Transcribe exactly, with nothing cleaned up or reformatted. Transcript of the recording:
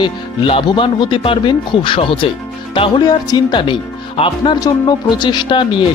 লাভবান হতে পারবেন খুব সহজেই। তাহলে আর চিন্তা নেই, আপনার জন্য প্রচেষ্টা নিয়ে।